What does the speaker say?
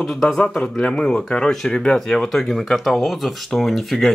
Дозатор для мыла. Короче, ребят, я в итоге накатал отзыв, что нифига